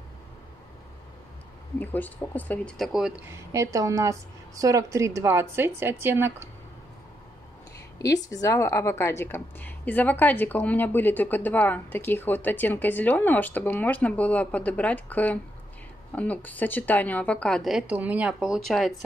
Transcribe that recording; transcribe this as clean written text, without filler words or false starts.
Не хочет фокус ловить. Вот такой вот. Это у нас 4320 оттенок. И связала авокадика. Из авокадика у меня были только два таких вот оттенка зеленого, чтобы можно было подобрать к сочетанию авокадо. Это у меня получается